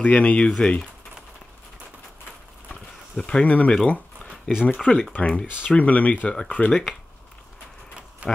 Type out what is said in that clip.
The NEUV. The pane in the middle is an acrylic pane. It's 3mm acrylic.